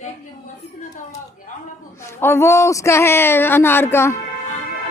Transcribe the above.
और वो उसका है अनार का।